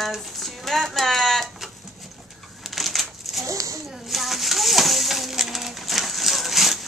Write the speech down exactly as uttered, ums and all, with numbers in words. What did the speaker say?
To Matt Matt.